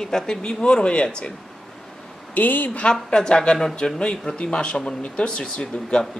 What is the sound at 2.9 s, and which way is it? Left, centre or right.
Speech, centre.